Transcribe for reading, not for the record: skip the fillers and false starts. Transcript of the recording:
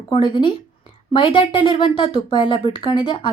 ಹುರ್ಕೊಂಡಿದ್ದೀನಿ. ಮೈದಾ ಹಿಟ್ಟಲ್ಲಿರುವಂಥ ತುಪ್ಪ ಎಲ್ಲ ಬಿಟ್ಕೊಂಡಿದೆ.